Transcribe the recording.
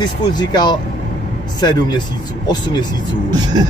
Jsi furt říkal 7 měsíců, 8 měsíců.